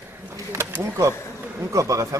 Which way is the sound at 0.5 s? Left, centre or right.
Right.